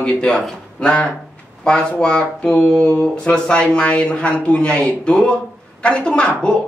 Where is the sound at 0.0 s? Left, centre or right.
Centre.